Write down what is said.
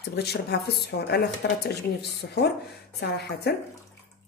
تبغي تشربها في السحور. أنا خطرات تعجبني في السحور صراحة.